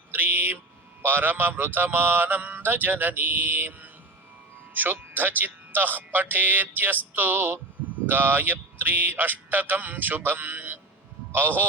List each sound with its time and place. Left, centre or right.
0.1 s mantra: right
1.0 s a man's voice: right